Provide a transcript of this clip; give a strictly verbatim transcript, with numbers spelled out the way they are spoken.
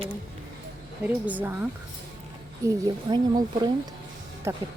Рюкзак. І є в Animal Print, так як.